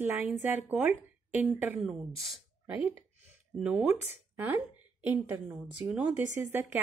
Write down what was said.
Lines are called internodes, right? Nodes and internodes. You know, this is the